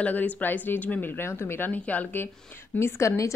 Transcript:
अगर इस price range में मिल रहे हो तो मेरा नहीं ख्याल के मिस करने।